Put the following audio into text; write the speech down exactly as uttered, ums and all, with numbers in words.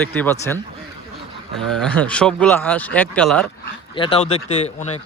দেখতেই পাচ্ছেন আহ, সবগুলা হাঁস এক কালার। এটাও দেখতে অনেক।